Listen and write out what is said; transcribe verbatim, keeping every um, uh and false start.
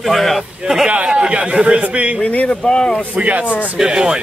Oh, yeah. We got we got the Frisbee. We need to borrow some We got more. Some good point.